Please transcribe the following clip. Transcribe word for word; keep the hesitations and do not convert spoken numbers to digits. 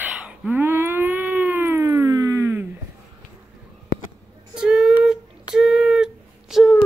Mmm. Two, two, two.